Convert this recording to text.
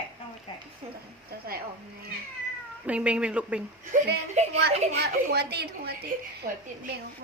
ต้องไปแกะ จะใส่ออกไง เบงเบงเบงลูกเบง เบ่งหัวติดหัวติด หัวติด เบ่งออก